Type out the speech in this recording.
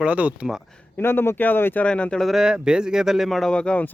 ಉತ್ತಮ. ಇನ್ನೊಂದು ಮುಖ್ಯವಾದ ವಿಚಾರ ಏನಂತ ಹೇಳಿದ್ರೆ, ಬೇಸಿಗೆಯಲ್ಲಿ ಮಾಡುವಾಗ ಒಂದು.